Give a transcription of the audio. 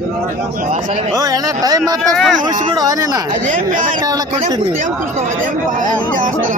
ಓ ಎಣ್ಣ ಟೈಮ್ ಆತ, ಸುಮ್ಮ ಉಳಿಸ್ಬಿಡು ನೀನ. ಎದಕ್ಕೆ ಆಡ್ಲಕ್ ಹೊಂಟಿದ್ನಿ?